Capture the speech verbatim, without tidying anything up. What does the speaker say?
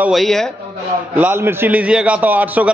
वही है। लाल मिर्ची लीजिएगा तो आठ सौ।